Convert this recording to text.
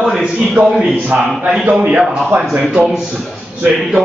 问你是1公里长，那1公里要把它换成公尺，所以1公。